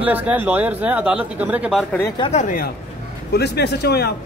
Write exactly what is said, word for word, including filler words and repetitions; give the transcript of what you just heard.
Journalist हैं, lawyers हैं, अदालत के कमरे के बाहर खड़े हैं, क्या कर रहे हैं आप? पुलिस में S H O हैं आप?